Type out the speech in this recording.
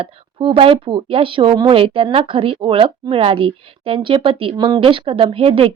फू बाई फू या शोमुळे त्यांना खरी ओळख मिळाली. त्यांचे पती मंगेश कदम हे देखील.